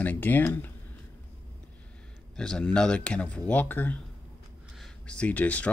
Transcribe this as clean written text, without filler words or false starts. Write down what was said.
And again, there's another Kenneth Walker, CJ Stroud.